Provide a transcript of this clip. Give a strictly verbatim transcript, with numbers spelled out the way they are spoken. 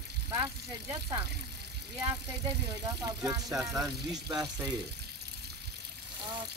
بحث شجتم. یه هفته ده بیای. جت اصلا لیش بحثه. آه.